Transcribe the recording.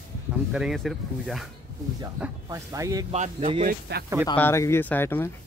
हम करेंगे सिर्फ पूजा। पूजा फर्स्ट भाई एक बात आपको एक फैक्ट ये पार्क भी है साइड में।